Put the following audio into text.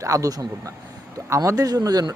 আদৌ সম্ভব না। তো আমাদের জন্য যেন।